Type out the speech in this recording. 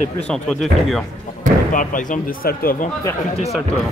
C'est plus entre deux figures. On parle par exemple de salto avant, percuté salto avant.